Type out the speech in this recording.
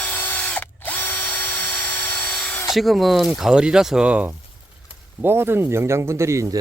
지금은 가을이라서 모든 영양분들이 이제